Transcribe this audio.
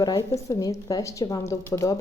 Вибирайте самі те, що вам до вподоби.